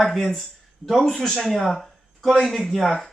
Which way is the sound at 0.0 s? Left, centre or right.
Centre.